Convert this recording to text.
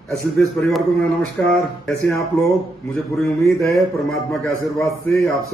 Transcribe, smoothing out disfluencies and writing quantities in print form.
SLPS परिवार को मेरा नमस्कार। कैसे हैं आप लोग? मुझे पूरी उम्मीद है परमात्मा के आशीर्वाद से आप।